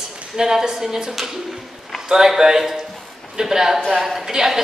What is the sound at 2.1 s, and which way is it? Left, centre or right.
A woman's voice, centre.